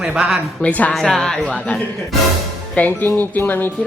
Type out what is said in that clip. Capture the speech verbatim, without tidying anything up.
ในบ้าน ไม่ใช่ ไม่ใช่ คนละตัวกัน แต่จริงๆจริงๆมันมีที่